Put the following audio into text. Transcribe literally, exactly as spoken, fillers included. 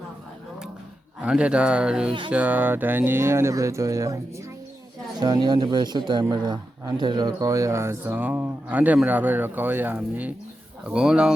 အန်တတာရုရှာဒိုင်နီအန်တပေကြောယရှာနီအန်တပေစွတ်တိုင်မရာအန်တရကောရဇောအန်တမရာပဲရကောရမီအကုန်လောင်း။